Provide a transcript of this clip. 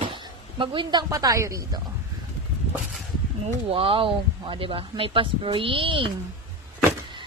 Magwindang pa tayo rito. Oh, wow. O, diba? May pa-spring.